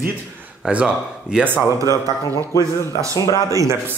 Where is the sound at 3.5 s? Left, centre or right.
Right.